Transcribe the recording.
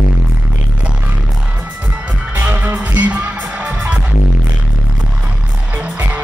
Keep.